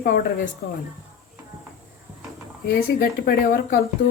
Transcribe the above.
Powder వేసుకోవాలి. వేసి గట్టి పడే వరకు కలుపుతూ.